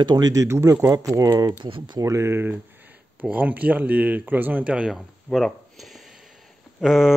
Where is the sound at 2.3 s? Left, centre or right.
Right.